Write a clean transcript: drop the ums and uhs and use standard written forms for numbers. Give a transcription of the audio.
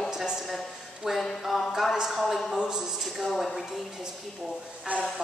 Old Testament when God is calling Moses to go and redeem his people out of